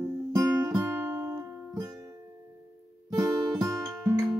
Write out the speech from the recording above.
(no speech)